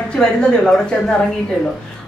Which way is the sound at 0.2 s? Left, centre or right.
Centre.